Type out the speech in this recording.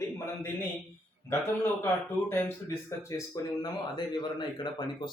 మనం దీన్ని గతంలో ఒక 2 టైమ్స్ డిస్కస్ చేసుకొని ఉన్నాము. అదే వివరణ ఇక్కడ పనికొస్తుంది.